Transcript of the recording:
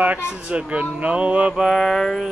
Boxes of granola bars.